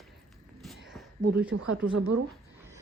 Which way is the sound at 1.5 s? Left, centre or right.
Right.